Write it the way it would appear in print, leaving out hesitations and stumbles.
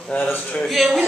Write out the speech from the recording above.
No, that's true. Yeah, we.